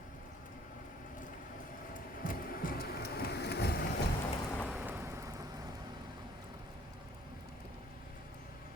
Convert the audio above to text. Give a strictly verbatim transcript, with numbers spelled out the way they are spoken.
(no speech)